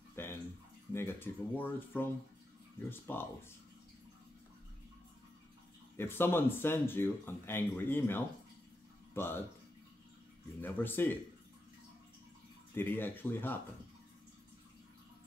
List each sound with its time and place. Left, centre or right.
0.1 s bathtub: centre
0.9 s speech: centre
5.9 s speech: centre
10.6 s speech: centre
12.7 s speech: centre